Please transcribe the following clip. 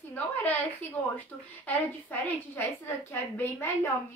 Não era esse gosto, era diferente. Já esse daqui é bem melhor.